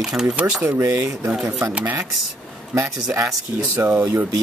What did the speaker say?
We can reverse the array, then we can find max. Max is ASCII, so you'll be